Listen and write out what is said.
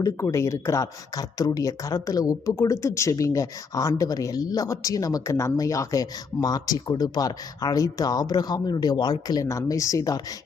கூட இருக்கிறார். கர்த்தருடைய கரத்தில் ஒப்பு கொடுத்து செபிங்க. ஆண்டவர் எல்லாவற்றையும் நமக்கு நன்மையாக மாற்றி கொடுப்பார். அழைத்த ஆபிரகாமினுடைய வாழ்க்கையில நன்மை செய்தார்.